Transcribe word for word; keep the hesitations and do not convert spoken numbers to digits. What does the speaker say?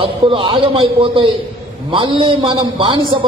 బతుకులు ఆగమైపోతాయి. మళ్ళీ మనం బానిస.